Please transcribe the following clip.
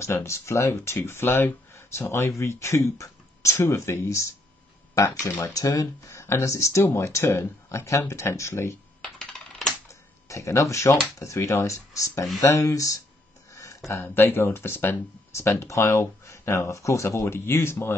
What's known as flow, 2 flow. So I recoup 2 of these back during my turn, and as it's still my turn, I can potentially take another shot for 3 dice, spend those. They go into the spent pile. Now, of course, I've already used my